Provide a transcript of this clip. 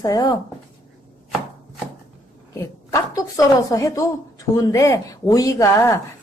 깍둑 썰어서 해도 좋은데 오이가